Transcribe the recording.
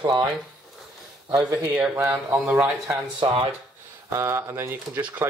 Line over here round on the right hand side, and then you can just close.